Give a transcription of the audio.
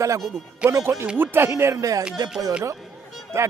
Kala ko ɗum. Kono ko ɗi wutta hinere nde a deppoyo ɗo. Ta.